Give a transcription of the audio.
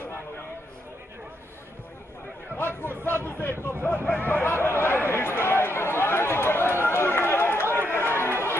Ako sad uzet.